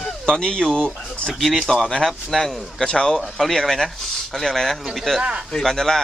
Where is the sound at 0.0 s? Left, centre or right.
Centre.